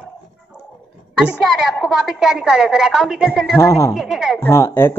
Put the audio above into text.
अभी क्या आ रहा है आपको वहाँ पे, क्या दिखा रहा है sir? Account details enter करने के लिए है सर? हाँ।